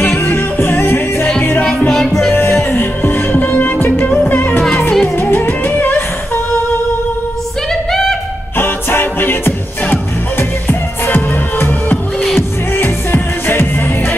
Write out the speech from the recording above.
Can't take it off my bread. I like you do me. Sit it back. Hold tight when you tiptoe. Pull it in.